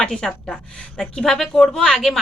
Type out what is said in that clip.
পাটিসাপটা। তা কিভাবে করব আগে।